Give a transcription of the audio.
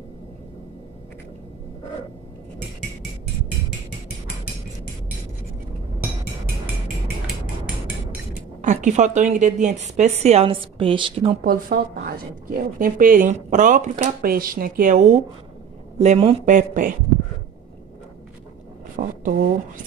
Aqui faltou um ingrediente especial nesse peixe que não pode faltar, gente, que é o temperinho próprio para peixe, né? Que é o lemon pepper. Faltou.